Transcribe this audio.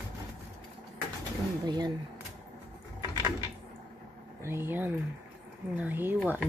Ano ba yan? Ayan. Nahiwa.